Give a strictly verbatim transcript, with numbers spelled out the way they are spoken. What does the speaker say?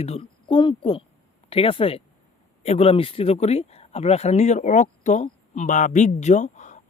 সিঁদুর, কুমকুম, ঠিক আছে, এগুলো মিশ্রিত করি আপনারা এখানে নিজের রক্ত বা বীর্য।